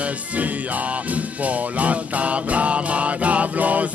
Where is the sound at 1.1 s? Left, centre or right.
Right.